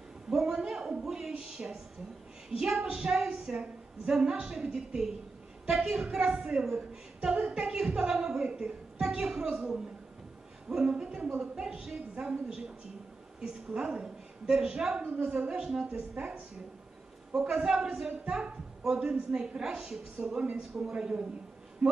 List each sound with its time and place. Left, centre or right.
0.3 s a sound: centre
2.6 s a woman's voice: centre
7.3 s speech: right
7.6 s a woman's voice: centre
13.7 s a woman's voice: centre
15.0 s a woman's voice: right
15.2 s a woman's voice: centre
20.9 s speech: centre